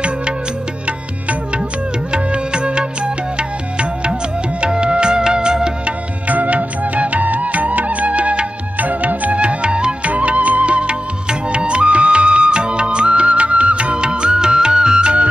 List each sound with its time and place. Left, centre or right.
2.1 s music: right
5.9 s music: right
10.0 s music: right